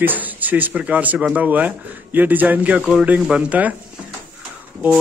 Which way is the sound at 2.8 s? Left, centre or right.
Centre.